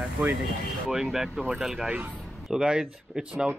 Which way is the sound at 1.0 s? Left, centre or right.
Centre.